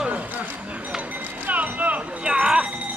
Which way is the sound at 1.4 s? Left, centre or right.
Right.